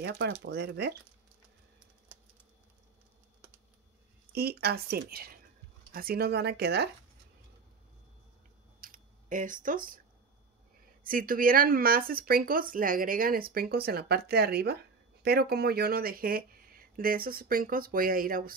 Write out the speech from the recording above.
Ya para poder ver. Y así, miren. Así nos van a quedar estos. Si tuvieran más sprinkles, le agregan sprinkles en la parte de arriba. Pero como yo no dejé de esos sprinkles, voy a ir a buscar.